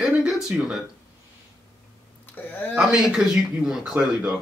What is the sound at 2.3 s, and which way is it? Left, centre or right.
Speech, left.